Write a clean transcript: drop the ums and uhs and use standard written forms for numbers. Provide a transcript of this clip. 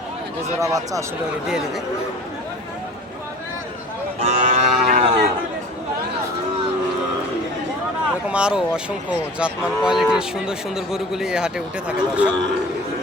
এই জোড়া বাচ্চা আসলে উনি দিয়ে দিবে। এরকম আরও অসংখ্য জাতমান কোয়ালিটির সুন্দর সুন্দর গরুগুলি এ হাটে উঠে থাকে দর্শক।